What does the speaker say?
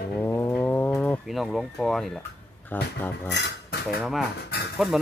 โอ้ พี่น้องหลวงพ่อนี่แหละ ครับ ครับ ครับ ไปมาๆ คนบ้าน